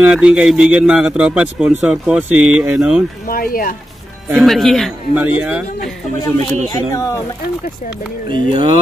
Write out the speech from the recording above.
Ating kaibigan, mga katropa, at sponsor po si ano, Maria. Si Maria. Maria. Yung gusto may sunod-sunod. Ano kasi vanilla. Ayun.